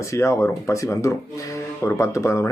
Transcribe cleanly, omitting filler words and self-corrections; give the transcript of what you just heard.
பசியாக வரும், பசி வந்துடும். ஒரு 10-11 மணி.